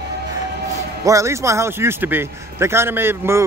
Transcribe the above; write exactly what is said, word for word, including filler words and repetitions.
Or at least my house used to be. They kind of may have moved.